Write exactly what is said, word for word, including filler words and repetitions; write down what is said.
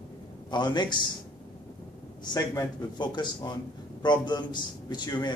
Our next segment will focus on problems which you may